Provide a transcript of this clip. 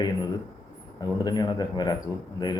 കഴിയുന്നത്. അതുകൊണ്ട് തന്നെയാണ് അദ്ദേഹം വരാത്തതും. എന്തായാലും.